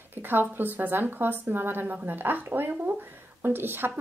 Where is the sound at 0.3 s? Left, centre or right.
Right.